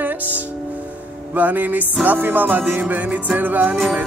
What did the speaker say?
ואני נשרף עם המדים ואין לי צל ואני מת.